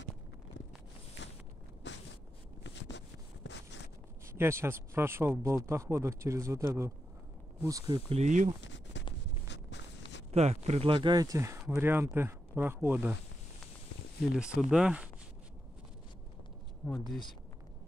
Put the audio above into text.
Я сейчас прошел в болотоходах через вот эту узкую колею. Так, предлагайте варианты прохода. Или сюда. Вот здесь.